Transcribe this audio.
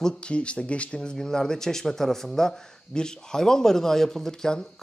Ki işte geçtiğimiz günlerde Çeşme tarafında bir hayvan barınağı yapılırken